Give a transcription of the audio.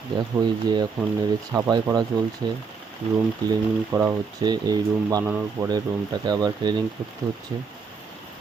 দেখো এই যে এখন ছাপাই করা চলছে, রুম ক্লিনিং করা হচ্ছে। এই রুম বানানোর পরে রুমটাকে আবার ক্লিনিং করতে হচ্ছে।